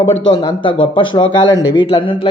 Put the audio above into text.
చెప్పబడుతోంది. అంత గొప్ప శ్లోకాలండి. వీటిలన్నింటిలో.